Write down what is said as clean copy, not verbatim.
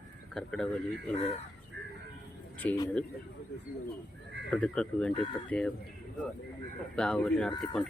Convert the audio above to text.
കർക്കിടക ബലി ഇവിടെ ചെയ്യുന്നത്. ഋതുക്കൾക്ക് വേണ്ടി പ്രത്യേകം വാവുബലി നടത്തിക്കൊണ്ട്.